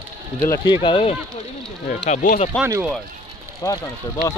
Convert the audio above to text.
دِلا ٹھیٖک ہا؟ ہے، بہٕ اوسا پانہٕ یور کارخانَس پٮ۪ٹھ، بہٕ آس۔